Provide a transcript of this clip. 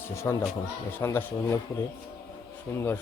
সন্ধ্যা ফুল, এই সন্ধ্যা ফুলে সুন্দর।